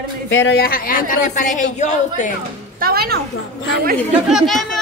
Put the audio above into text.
Pero ya carne parece yo usted. Está bueno. Está bueno. Yo creo que me